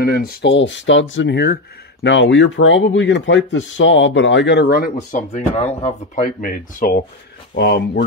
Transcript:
Gonna install studs in here. Now we are probably gonna pipe this saw, but I gotta run it with something and I don't have the pipe made. So we're